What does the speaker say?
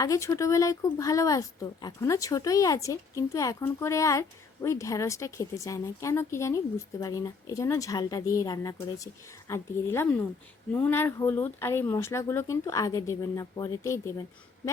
আগে ছোটোবেলায় খুব ভালোবাসতো, এখনও ছোটোই আছে, কিন্তু এখন করে আর ওই ঢ্যাঁড়সটা খেতে চায় না, কেন কি জানি বুঝতে পারি না। এই জন্য ঝালটা দিয়ে রান্না করেছি। আর দিয়ে দিলাম নুন। নুন আর হলুদ আর এই মশলাগুলো কিন্তু আগে দেবেন না, পরেতেই দেবেন।